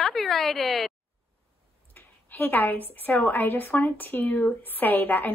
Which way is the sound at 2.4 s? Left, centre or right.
Left.